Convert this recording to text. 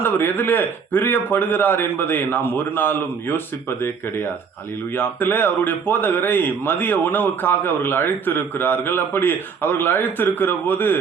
ஆண்டவர் எதிலே பிரியப்படுகிறார் என்பதை நாம் ஒரு நாளும் யோசிப்பதே கிடையாது. அல்லேலூயா. அவருடைய போதகரை மதிய உணவுக்காக அவர்கள் அழைத்திருக்கிறார்கள். அப்படி அவர்கள் அழைத்திருக்கிற போது